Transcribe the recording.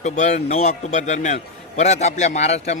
October 9 October दरम्यान परत आपल्या महाराष्ट्रामध्ये.